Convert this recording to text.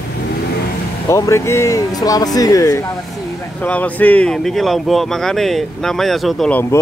Oh, mriki Sulawesi nggih. Sulawesi. Sulawesi niki Lombok, makane namanya soto Lombok.